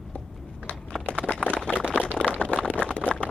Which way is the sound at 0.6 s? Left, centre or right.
Left.